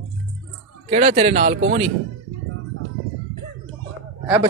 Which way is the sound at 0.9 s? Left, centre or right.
Right.